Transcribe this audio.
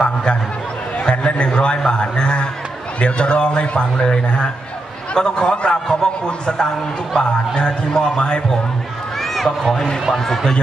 ฟังกันแผ่นละ100 บาทนะฮะเดี๋ยวจะร้องให้ฟังเลยนะฮะ ก็ต้องขอกราบขอบพระคุณสตังค์ทุกบาทนะฮะที่มอบมาให้ผม ก็ขอให้มีความสุขเยอะๆ